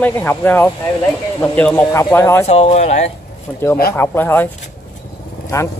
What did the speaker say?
Mấy cái hộc ra không? Mình chừa một hộc lại thôi. Xô lại. Mình chừa một hộc lại thôi. Anh.